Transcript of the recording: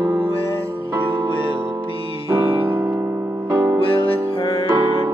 Where you will be? Will it hurt?